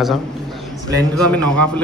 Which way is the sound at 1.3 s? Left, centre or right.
Centre.